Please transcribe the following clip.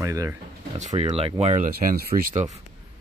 Right there. That's for your like wireless hands-free stuff.